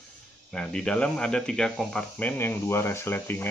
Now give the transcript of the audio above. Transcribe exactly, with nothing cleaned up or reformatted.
Nah, di dalam ada tiga kompartemen, yang dua resletingan.